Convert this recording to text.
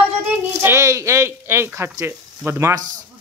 এই এই এই খাচ্ছে বদমাস।